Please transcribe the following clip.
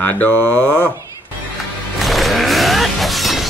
Aduh.